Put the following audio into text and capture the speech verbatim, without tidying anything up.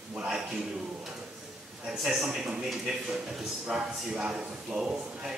what I can do. That says something completely different, that distracts you out of the flow of the